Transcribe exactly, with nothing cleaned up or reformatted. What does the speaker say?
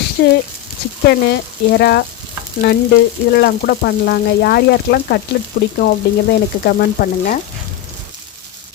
Fish, chicken, எறா, நண்டு இதிலெல்லாம் கூட பண்ணலாங்க. யார் யாருக்கெல்லாம் கட்லெட் பிடிக்கும் அப்படிங்கிறத எனக்கு கமெண்ட் பண்ணுங்கள்.